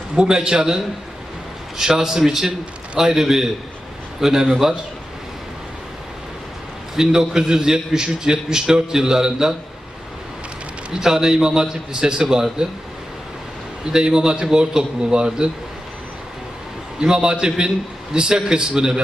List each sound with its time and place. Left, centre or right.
0.2 s a man's voice: right
6.9 s a man's voice: centre
11.0 s a man's voice: centre
13.9 s a man's voice: right
17.0 s a man's voice: centre